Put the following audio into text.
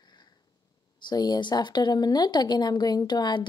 So yes, after a minute again I'm going to add